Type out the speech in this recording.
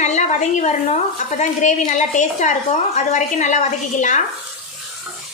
நல்லா வதங்கி வரணும். அப்போ தான் கிரேவி நல்லா டேஸ்ட்டாக இருக்கும். அது வரைக்கும் நல்லா வதக்கிக்கலாம்.